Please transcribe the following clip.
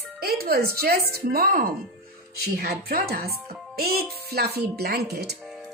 It was just Mom. She had brought us a big fluffy blanket.